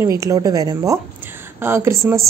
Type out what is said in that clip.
വീട്ടിലോട്ട് വരുമ്പോൾ ക്രിസ്മസ്.